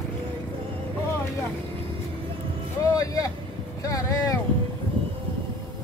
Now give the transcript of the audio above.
Olha! Olha! Xaréu!